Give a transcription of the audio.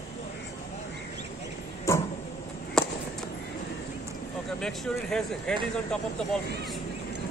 Okay, make sure it head is on top of the ball, please.